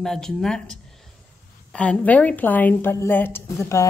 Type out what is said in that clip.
Imagine that. And very plain, but let the bag.